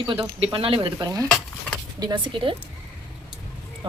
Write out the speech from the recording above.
இப்போ இதோ இப்படி பண்ணாலே வருது பாருங்க. இப்படி நசுக்கிட்டு.